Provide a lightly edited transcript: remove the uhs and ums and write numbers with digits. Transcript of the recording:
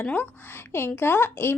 ఇంకా ఈ.